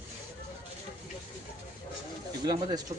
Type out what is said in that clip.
এগুলো আমাদের স্টক।